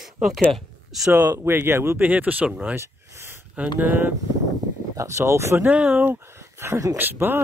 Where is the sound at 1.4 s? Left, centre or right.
Right.